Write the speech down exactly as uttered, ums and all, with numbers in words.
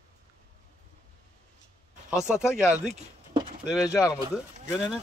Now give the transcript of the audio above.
Hasata geldik. Deveci armudu. Gönen'in.